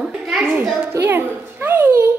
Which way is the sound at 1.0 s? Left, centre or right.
Right.